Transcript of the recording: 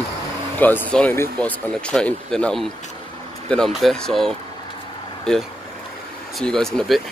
Because it's only this bus and a train, then I'm there. So yeah, see you guys in a bit.